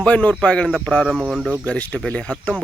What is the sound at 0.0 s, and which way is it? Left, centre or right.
Speech, left.